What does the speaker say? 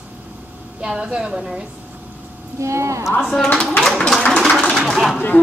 Yeah, those are the winners. Yeah. Awesome.